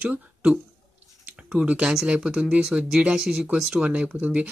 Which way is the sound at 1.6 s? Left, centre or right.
Right.